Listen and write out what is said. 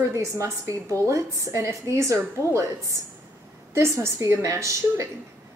These must be bullets, and if these are bullets, this must be a mass shooting.